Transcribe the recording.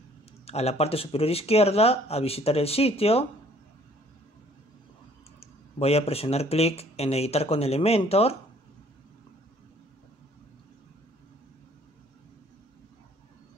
A la parte superior izquierda, a visitar el sitio. Voy a presionar clic en editar con Elementor.